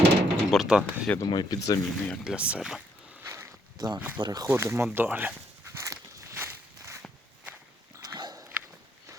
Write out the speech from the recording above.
Борта, я думаю, під заміну, як для себе. Так, переходимо далі.